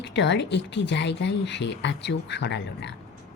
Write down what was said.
Hectare একটি জায়গায় এসে আর চোখ সরালো না।